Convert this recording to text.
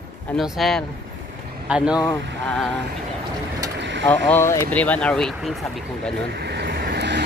Ano, sir? Ano, oo, everyone are waiting, sabi ko ganun.